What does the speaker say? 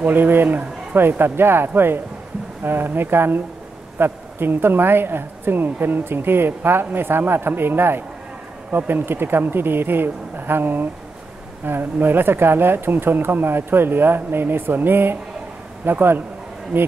บริเวณช่วยตัดหญ้าช่วย ในการตัดกิ่งต้นไม้ซึ่งเป็นสิ่งที่พระไม่สามารถทำเองได้ ก็เป็นกิจกรรมที่ดีที่ทาง หน่วยราชการและชุมชนเข้ามาช่วยเหลือในส่วนนี้ แล้วก็ มี